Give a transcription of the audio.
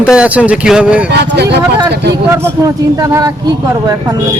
চিন্তায় আছেন যে কিভাবে কিভাবে আর কি করবো, কোনো চিন্তাধারা কি করবো এখন।